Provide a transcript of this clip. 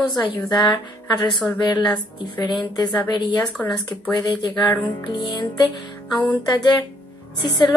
Ayudar a resolver las diferentes averías con las que puede llegar un cliente a un taller. Si se